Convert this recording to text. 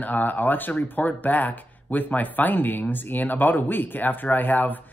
I'll actually report back with my findings in about a week after I have